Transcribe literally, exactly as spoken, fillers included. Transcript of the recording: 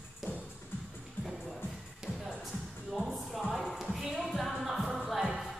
Good work. Good. Long stride, heel down that front leg.